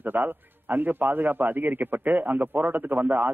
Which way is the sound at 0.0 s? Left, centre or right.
Right.